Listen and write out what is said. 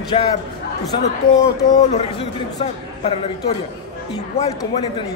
Jab, usando todos los requisitos que tiene que usar para la victoria. Igual como él entra.